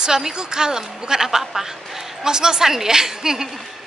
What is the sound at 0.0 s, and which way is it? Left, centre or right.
A woman's voice, centre.